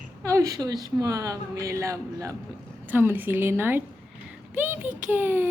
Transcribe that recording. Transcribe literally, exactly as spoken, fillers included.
Oh, shush, mommy. Love, love. Sama ni si Leonard. Baby Ken.